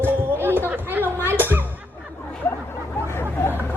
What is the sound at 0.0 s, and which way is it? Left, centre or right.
Chatter, right.